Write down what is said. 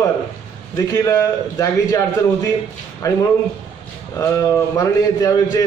देखील जागेची अडचण होती आणि म्हणून माननीय त्यावेळचे.